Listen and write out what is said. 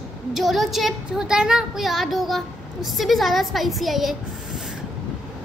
जोलो chips होता है ना, आपको याद होगा, उससे भी ज़्यादा स्पाइसी है ये।